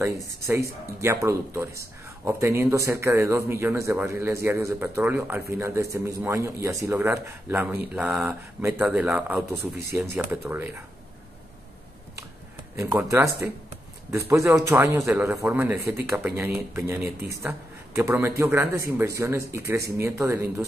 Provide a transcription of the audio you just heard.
6 ya productores, obteniendo cerca de 2 millones de barriles diarios de petróleo al final de este mismo año y así lograr la meta de la autosuficiencia petrolera. En contraste, después de 8 años de la reforma energética peñanietista, que prometió grandes inversiones y crecimiento de la industria